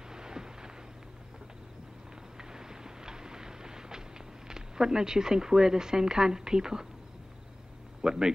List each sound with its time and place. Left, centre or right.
0.1 s a sound: right
2.3 s vehicle: right
4.5 s speech: right
8.0 s speech: right